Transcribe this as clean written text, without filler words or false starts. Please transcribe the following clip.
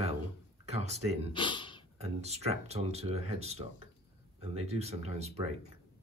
Well, cast in and strapped onto a headstock, and they do sometimes break.